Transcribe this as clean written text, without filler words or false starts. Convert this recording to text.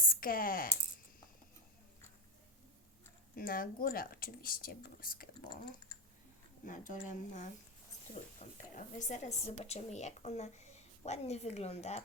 Bluzkę. Na górę oczywiście bluzkę, bo na dole ma strój kąpielowy. Zaraz zobaczymy, jak ona ładnie wygląda.